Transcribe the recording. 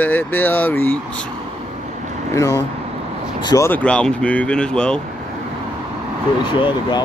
It'd be alright. You know. Sure the ground's moving as well. Pretty sure the ground.